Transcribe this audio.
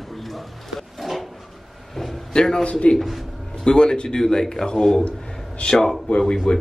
They're an awesome team. We wanted to do like a whole shop where we would